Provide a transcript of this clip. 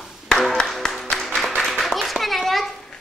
Agnieszka Namiot.